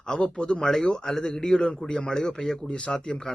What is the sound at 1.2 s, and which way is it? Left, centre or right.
Speech, left.